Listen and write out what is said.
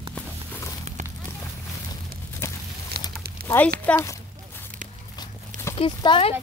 Ahí está. Aquí está.